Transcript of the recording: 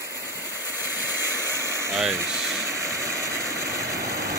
Nice.